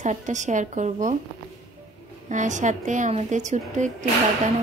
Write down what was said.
ছাদটা শেয়ার করব। সাথে আমাদের ছোট্ট একটি বাগান।